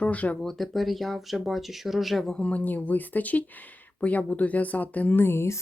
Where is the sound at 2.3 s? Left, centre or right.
Left.